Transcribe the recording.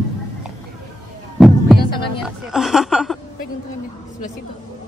Pegang tangannya. Pegang tangannya sebelah situ.